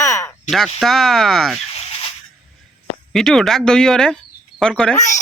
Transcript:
Doctor. Me too ডাক দই ওরে, ওর করে।